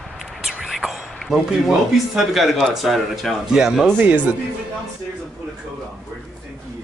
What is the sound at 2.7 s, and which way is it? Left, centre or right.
Speech, centre.